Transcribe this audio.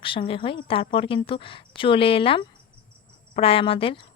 একসঙ্গে হই। তারপর কিন্তু চলে এলাম প্রায় আমাদের।